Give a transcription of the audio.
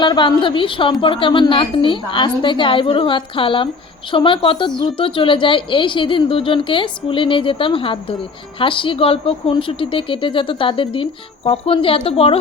বান্ধবী সম্পর্কে আমার নাতনি, আজ থেকে আইবুড়ো ভাত খাওয়ালাম। সময় কত দ্রুত চলে যায়। এই সেদিন দুজনকে স্কুলে নিয়ে যেতাম হাত ধরে, হাসি গল্প খুনসুটিতে কেটে যেত তাদের দিন। কখন যে এত বড়।